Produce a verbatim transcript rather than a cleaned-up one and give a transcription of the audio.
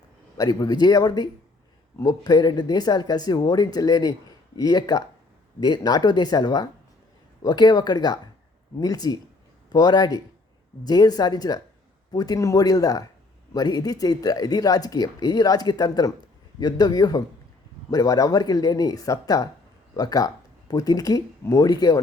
మరి ఇప్పుడు విజయం ఎవరిది? ముప్పై రెండు దేశాలు కలిసి ఓడించలేని ఈ యొక్క they NATO దేశాలువా ఒకే ఒక్కడిగా నిలిచి పోరాడి జయం సాధించిన పుతిన్ మోడీలదా? మరి ఇది చరిత్ర, ఇది రాజకీయం, ఇది రాజకీయ తంత్రం, యుద్ధ వ్యూహం. మరి వారెవ్వరికి లేని సత్తా ఒక పుతిన్కి మోడీకే.